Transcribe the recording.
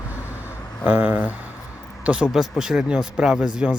To są bezpośrednio sprawy związane.